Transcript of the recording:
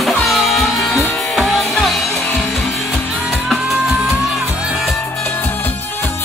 พอคิดถึงเมืองนนท์